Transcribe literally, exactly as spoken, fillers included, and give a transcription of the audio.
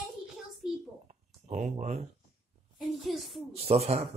And he kills people. All right. And he kills food. Stuff happens.